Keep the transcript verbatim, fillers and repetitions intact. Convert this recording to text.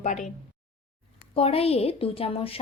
পারেন। কড়াইয়ে দু চামচ।